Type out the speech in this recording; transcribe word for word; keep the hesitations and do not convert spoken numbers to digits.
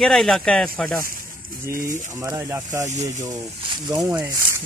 केड़ा इलाका है थोड़ा? जी, हमारा इलाका ये जो गांव है।